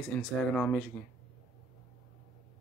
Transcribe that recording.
In Saginaw, Michigan.